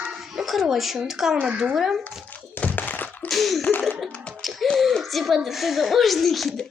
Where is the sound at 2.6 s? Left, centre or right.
Left.